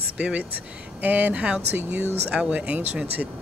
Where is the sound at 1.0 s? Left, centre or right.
Right.